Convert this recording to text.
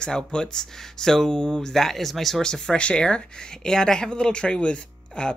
Outputs. So that is my source of fresh air. And I have a little tray with